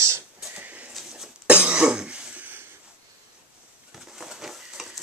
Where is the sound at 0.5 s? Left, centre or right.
Right.